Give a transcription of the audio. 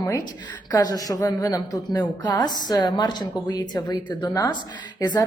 Каже, що ви нам тут не указ. Марченко боїться вийти до нас. І зараз.